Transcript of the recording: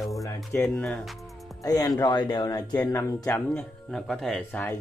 Đều là trên Android đều là trên 5 chấm nhé, là có thể xài.